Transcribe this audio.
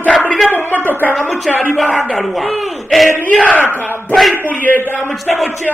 Mutambulire mu mmotoka nga mukyali baagalwa. Emyaka Bayibuli egamba mu kitabo.